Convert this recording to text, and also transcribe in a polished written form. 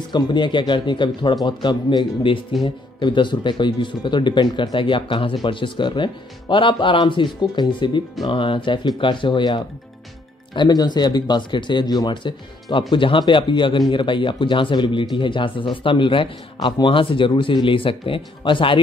कंपनियां क्या करती हैं, कभी थोड़ा बहुत कम में बेचती हैं, कभी 10 रुपये, कभी 20 रुपये, तो डिपेंड करता है कि आप कहाँ से परचेस कर रहे हैं। और आप आराम से इसको कहीं से भी, चाहे फ्लिपकार्ट से हो या अमेजोन से या बिग बास्केट से या जियो मार्ट से, तो आपको जहाँ पे आप ये अगर नियर बाई आपको जहाँ से अवेलेबिलिटी है, जहाँ से सस्ता मिल रहा है, आप वहाँ से ज़रूर से ले सकते हैं। और सारी।